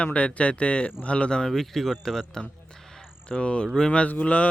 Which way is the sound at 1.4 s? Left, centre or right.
Centre.